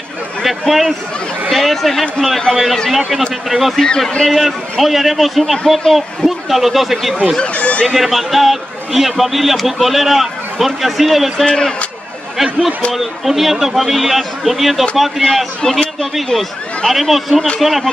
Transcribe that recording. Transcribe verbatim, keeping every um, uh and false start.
Después de ese ejemplo de caballerosidad que nos entregó cinco estrellas, hoy haremos una foto junto a los dos equipos, en hermandad y en familia futbolera, porque así debe ser el fútbol, uniendo familias, uniendo patrias, uniendo amigos. Haremos una sola foto.